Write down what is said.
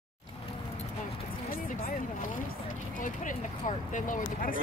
It's $60. Well, I put it in the cart. They lowered the price.